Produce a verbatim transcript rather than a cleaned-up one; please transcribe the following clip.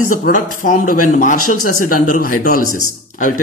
Is the product formed when Marshall's acid under hydrolysis? I will tell.